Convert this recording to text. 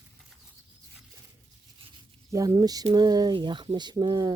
Yanmış mı, yakmış mı?